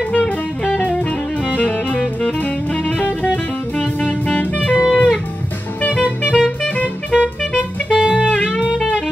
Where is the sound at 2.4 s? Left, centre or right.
Left.